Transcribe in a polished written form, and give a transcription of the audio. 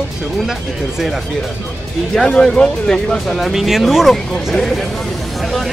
Segunda y tercera, fiera. Y ya luego te ibas a la mini enduro.